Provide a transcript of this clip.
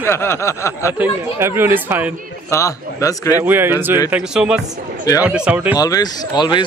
I think everyone is fine. Ah, that's great. Yeah, we are enjoying. That's Great. Thank you so much for this outing. Always, always.